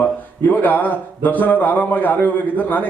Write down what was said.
ಇವಾಗ ದರ್ಶನ್ ಅವ್ರು ಆರಾಮಾಗಿ ಆರೋಗ್ಯವಾಗಿದ್ದರೆ ನಾನೇ.